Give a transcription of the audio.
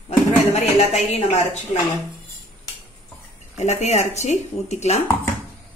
வந்துடும். இந்த மாதிரி எல்லா தயிரையும் நம்ம அரைச்சிக்கலாங்க. எல்லாத்தையும் அரைச்சி ஊற்றிக்கலாம்.